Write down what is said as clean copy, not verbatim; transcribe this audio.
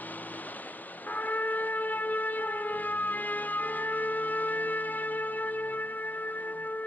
(no speech)